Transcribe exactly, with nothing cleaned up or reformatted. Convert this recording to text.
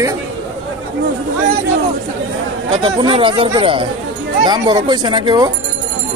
কত? পনেরো হাজার করে। দাম বড় কইছে না কেউ?